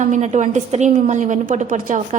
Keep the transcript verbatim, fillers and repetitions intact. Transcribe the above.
నమ్మినటువంటి స్త్రీ మిమ్మల్ని వెన్నుపోటు పొడిచే అవకాశం.